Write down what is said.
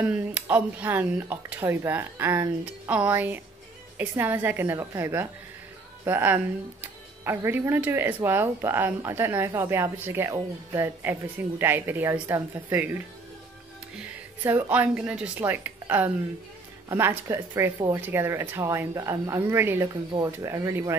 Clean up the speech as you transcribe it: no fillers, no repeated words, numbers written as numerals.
On plan October, and it's now the 2nd of October, but I really want to do it as well, but I don't know if I'll be able to get all the every single day videos done for food. So I'm gonna just like, I might have to put 3 or 4 together at a time, but I'm really looking forward to it. I really want